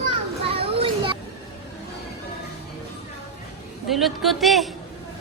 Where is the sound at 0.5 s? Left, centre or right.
Centre.